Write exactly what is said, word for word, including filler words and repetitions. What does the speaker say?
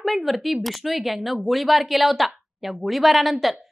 वरती बिश्नोई गँगनं गोळीबार केला होता. या गोळीबारानंतर.